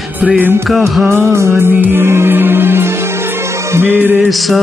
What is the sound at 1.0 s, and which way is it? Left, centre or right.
Music, right.